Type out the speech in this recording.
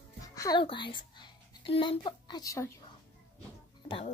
Hello guys, remember I showed you about.